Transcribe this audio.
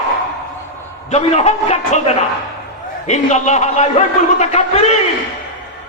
জমিন অহংকার চলবে না। ইন্নাল্লাহা লা ইউহিব্বুল মুতাকাব্বিরিন।